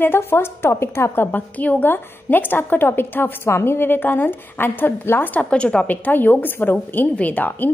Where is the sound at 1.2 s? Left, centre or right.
Left.